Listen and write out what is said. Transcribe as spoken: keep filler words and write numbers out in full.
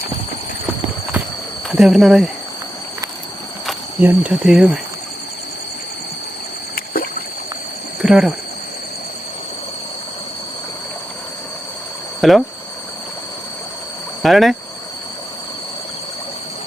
അതെവിടുന്നാണ്? എന്റെ ദൈവമേ. കേട്ടോ കേട്ടോ. ഹലോ, ആരാണേ?